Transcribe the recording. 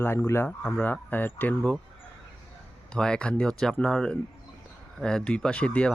লাইনগুলা আমরা টেনবো। তো এখান দিয়ে হচ্ছে আপনার দুই পাশে দিয়ে।